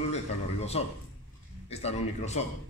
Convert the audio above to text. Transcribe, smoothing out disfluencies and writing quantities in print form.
Están los ribosomas, están los microsomas.